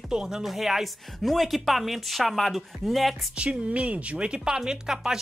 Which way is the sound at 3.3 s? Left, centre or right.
Right.